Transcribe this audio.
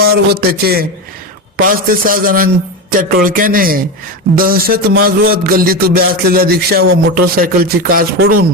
व त्याचे 5 ते 6 जणांच्या टोळक्याने दहशत माजवत गल्लीत उभ्या असलेल्या रिक्षा व मोटरसायकलची काच फोडून.